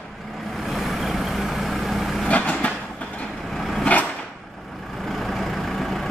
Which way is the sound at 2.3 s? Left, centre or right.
Centre.